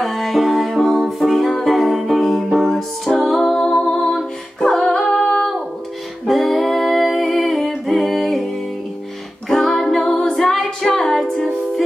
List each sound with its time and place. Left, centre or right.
0.0 s music: centre
3.4 s music: centre
6.2 s singing: centre
9.5 s music: centre